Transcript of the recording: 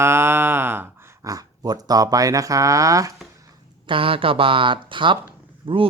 อ่ะบทต่อไปนะคะ กากบาททับรูป